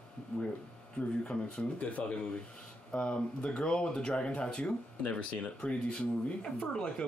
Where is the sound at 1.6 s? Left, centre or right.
Left.